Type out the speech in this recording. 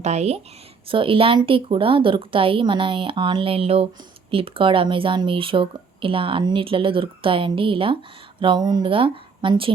ఉంటాయి. సో ఇలాంటివి కూడా దొరుకుతాయి మన ఆన్లైన్లో, ఫ్లిప్కార్ట్, అమెజాన్, మీషో ఇలా అన్నిట్లలో దొరుకుతాయండి. ఇలా రౌండ్గా మంచి.